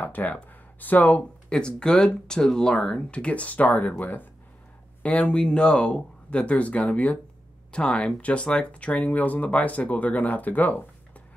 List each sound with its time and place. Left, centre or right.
0.0 s speech: left
1.5 s speech: centre; by 4.3 s left
5.0 s speech: left